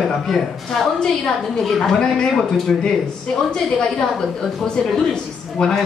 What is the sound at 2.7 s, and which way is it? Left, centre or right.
Speech, centre.